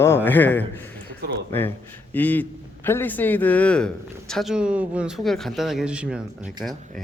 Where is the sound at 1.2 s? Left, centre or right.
Right.